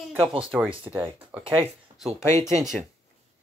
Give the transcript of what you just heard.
Couple stories today, okay? So pay attention.